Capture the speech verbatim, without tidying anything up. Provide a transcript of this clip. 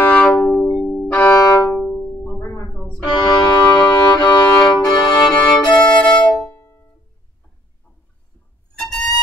I'll bring my phone so we can FaceTime.